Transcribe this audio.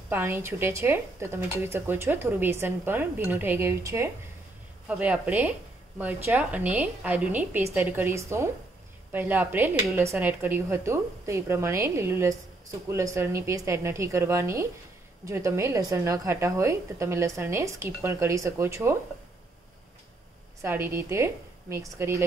પાણી છૂટે છે, તો તમે જોઈ શકો છો થોડું બેસન પણ ભીનું થઈ ગયું છે. હવે આપણે મરચાં અને આદુની પેસ્ટ એડ કરીશું. પહેલાં આપણે લીલું લસણ એડ કર્યું હતું, તો એ પ્રમાણે સૂકું લસણની પેસ્ટ એડ નથી કરવાની. જો તમે લસણ ન ખાતા હોય તો તમે લસણને સ્કીપ પણ કરી શકો છો. સારી રીતે મિક્સ કરી.